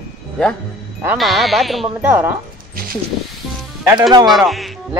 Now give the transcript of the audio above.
ஏன்? ஆமா, பாத்ரூம் போகும்போது தான் வரோம். லேட்டாக தான் வரோம்.